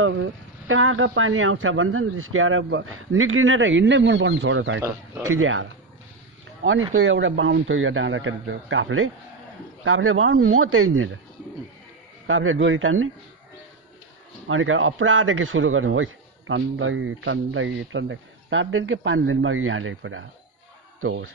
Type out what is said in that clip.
कहाँको पानी आउँछ भन्छन्, जिस्क्याएर निक्लिन र हिँड्नै मन पर्नु छोडो त खिच्याएर। अनि त्यो एउटा बाहुन थियो यो डाँडा के अरे त्यो काफले बाहुन, म त्यहीँनिर काफले डोरी तान्ने। अनि अपराधदेखि सुरु गर्नु है, तान्दै तान्दै तान्दै 4 दिन कि 5 दिनमा यहाँ ल्याइपुऱ्यायो त्यो।